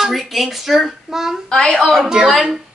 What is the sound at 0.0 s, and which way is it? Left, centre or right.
A woman's voice, centre.